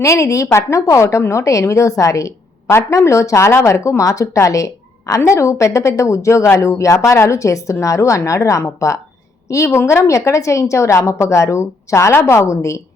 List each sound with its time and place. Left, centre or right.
0.0 s a woman's voice: left